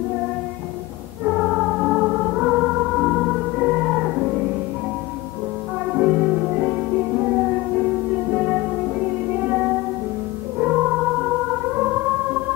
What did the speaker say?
I didn't think you cared to let me again.